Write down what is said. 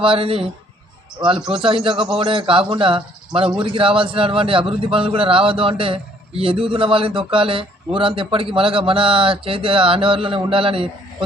వారిని వాళ్ళు ప్రోత్సహించకపోవడమే కాకుండా మన ఊరికి రావాల్సినటువంటి అభివృద్ధి పనులు కూడా రావద్దు అంటే ఈ ఎదుగుతున్న వాళ్ళని తొక్కాలి, ఊరంతా ఎప్పటికీ మన చేతి ఆనేవారిలోనే ఉండాలని.